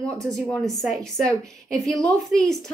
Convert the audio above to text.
What does he want to say? So if you love these